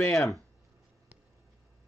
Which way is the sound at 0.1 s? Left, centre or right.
Centre.